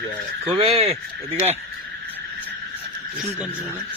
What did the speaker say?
কবে এদিকে আয়।